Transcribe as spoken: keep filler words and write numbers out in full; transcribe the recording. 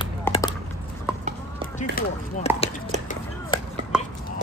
Two four one.